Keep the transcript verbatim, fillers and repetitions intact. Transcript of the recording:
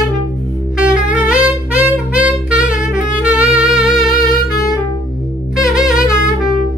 (no speech)